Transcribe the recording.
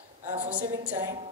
For saving time.